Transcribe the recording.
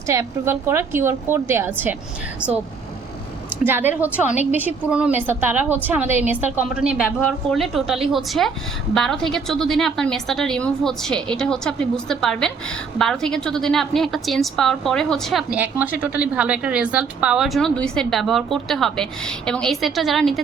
Approval করা, QR code দেওয়া আছে। সো যাদের হচ্ছে অনেক বেশি পুরনো মেস্তা, তারা হচ্ছে আমাদের এই মেস্তার কম্বোটা নিয়ে ব্যবহার করলে টোটালি হচ্ছে 12 থেকে 14 দিনে আপনার মেস্তাটা রিমুভ হচ্ছে, এটা হচ্ছে আপনি বুঝতে পারবেন। 12 থেকে 14 দিনে আপনি একটা চেঞ্জ পাওয়ার পরে হচ্ছে আপনি এক মাসে টোটালি ভালো একটা রেজাল্ট পাওয়ার জন্য দুই সেট ব্যবহার করতে হবে। এবং এই সেটটা যারা নিতে